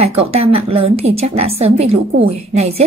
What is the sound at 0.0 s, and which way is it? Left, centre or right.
A woman's voice, right.